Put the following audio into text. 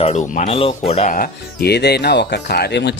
మనలో కూడా ఏదైనా ఒక కార్యము.